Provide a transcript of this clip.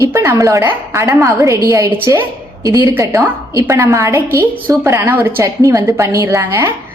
இப்போ நம்மளோட அடமாவு ரெடி ஆயிடுச்சு. இது இருக்கட்டும். இப்போ நம்ம அடைக்கி சூப்பரான ஒரு சட்னி வந்து பண்ணிடலாங்க.